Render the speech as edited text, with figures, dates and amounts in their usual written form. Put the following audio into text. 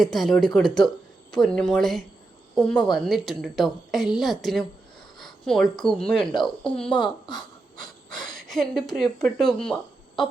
തലോടി കൊടുത്തു. പൊന്നുമോളെ, ഉമ്മ വന്നിട്ടുണ്ട് കേട്ടോ. എല്ലാത്തിനും മോൾക്ക് ഉമ്മയുണ്ടാവും. ഉമ്മ, എന്റെ പ്രിയപ്പെട്ട ഉമ്മ.